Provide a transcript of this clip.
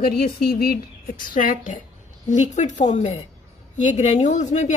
अगर ये seaweed extract है, लिक्विड फॉर्म में है, ये ग्रेन्यूल्स में भी।